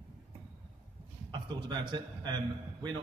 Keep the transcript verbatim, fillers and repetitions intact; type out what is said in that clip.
I've thought about it. Um, we're not.